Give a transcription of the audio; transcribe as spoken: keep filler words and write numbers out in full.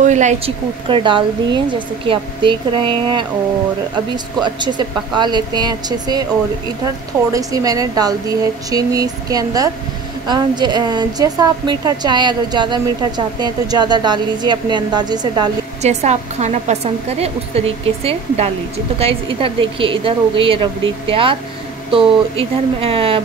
दो इलायची कूट कर डाल दी है जैसे कि आप देख रहे हैं। और अभी इसको अच्छे से पका लेते हैं अच्छे से। और इधर थोड़ी सी मैंने डाल दी है चीनी इसके अंदर। जैसा आप मीठा चाहें, अगर ज़्यादा मीठा चाहते हैं तो ज़्यादा डाल लीजिए, अपने अंदाजे से डाल लीजिए, जैसा आप खाना पसंद करें उस तरीके से डाल लीजिए। तो गाइज़ इधर देखिए, इधर हो गई है रबड़ी तैयार। तो इधर।